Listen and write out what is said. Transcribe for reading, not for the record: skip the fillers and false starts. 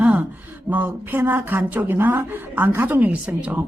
뭐 폐나 간 쪽이나 암 가족력 있으면 좀.